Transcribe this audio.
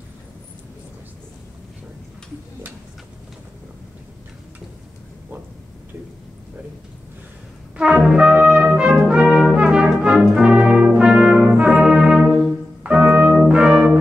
One, two, ready?